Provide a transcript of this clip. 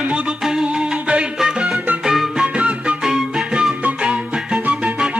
Mudquugay.